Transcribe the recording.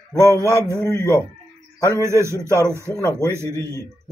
Ba ma buru yɔ. Ani mi se suru taaru fuuna goyisi di yi.